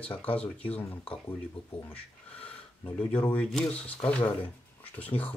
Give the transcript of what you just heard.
Оказывать изгнанным какую-либо помощь. Но люди Руя Диаса сказали, что с них.